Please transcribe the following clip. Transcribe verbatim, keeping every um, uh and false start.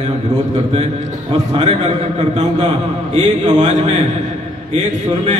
यहाँ विरोध करते हैं और सारे कार्यकर्ताओं का एक आवाज में, एक सुर में।